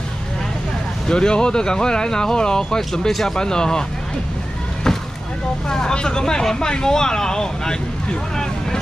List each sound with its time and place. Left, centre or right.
1.0 s speech: left
3.3 s speech: centre
5.7 s speech: centre